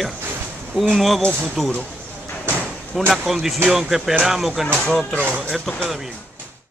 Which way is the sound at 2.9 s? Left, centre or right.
Centre.